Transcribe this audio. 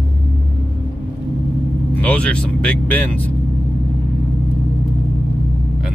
And those are some big bins. And